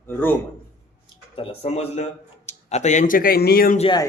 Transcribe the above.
Roman. चला, समजलं. आता यांचे काही नियम जे आहे.